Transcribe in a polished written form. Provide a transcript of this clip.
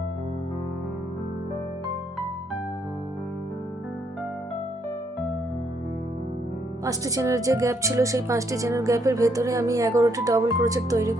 পাঁচটি চেনের যে গ্যাপ ছিল সেই পাঁচটি চেনের গ্যাপের ভেতরে আমি 11টি ডবল ক্রোচেট তৈরি।